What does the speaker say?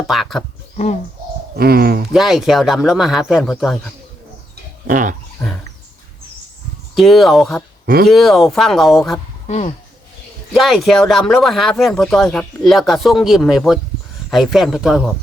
ปากครับ อืม ยายแขวดำแล้วมาหาแฟนพ่อจ้อยครับ จื้อเอาครับ หืม จื้อเอาฟังเอาครับ อืม ยายแขวดำแล้วมาหาแฟนพ่อจ้อยครับ แล้วก็ส่งยิ้มให้แฟนพ่อจ้อยผม